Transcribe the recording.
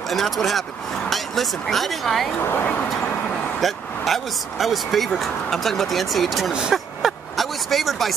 And that's what happened. Listen, I didn't. High? What are you talking about? That I was favored. I'm talking about the NCAA tournament. I was favored by